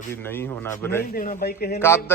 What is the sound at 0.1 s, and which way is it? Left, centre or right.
Speech, centre.